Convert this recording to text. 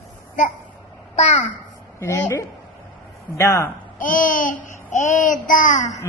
The ప. ఇదేంటి? డా. ఏ ఏ దా.